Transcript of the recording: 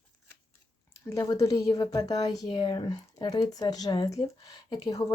Для водоліїв випадає рицар жезлів, який говорить.